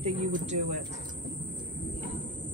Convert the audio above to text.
That you would do it.